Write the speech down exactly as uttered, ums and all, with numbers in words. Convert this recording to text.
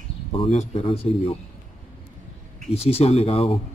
Colonia Esperanza y Miopo. Y sí se ha negado.